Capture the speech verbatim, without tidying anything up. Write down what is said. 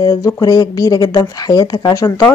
ذكورية كبيرة جدا في حياتك عشان تعرف.